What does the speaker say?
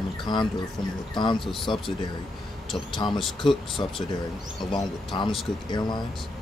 Condor from Lufthansa subsidiary to Thomas Cook subsidiary, along with Thomas Cook Airlines.